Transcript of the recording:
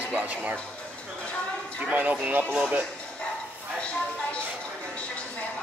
About you, Mark. Do you mind opening up a little bit?